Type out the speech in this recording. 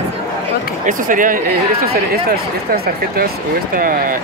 Okay. Esto sería, estas tarjetas o esta.